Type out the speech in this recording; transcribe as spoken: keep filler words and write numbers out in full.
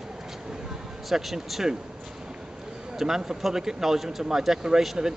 Section two. Demand for public acknowledgement of my declaration of